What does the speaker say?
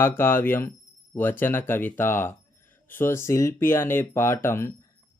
కావ్యం, వచన కవిత. సో శిల్పి అనే పాఠం.